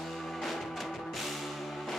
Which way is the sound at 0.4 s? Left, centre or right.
Centre.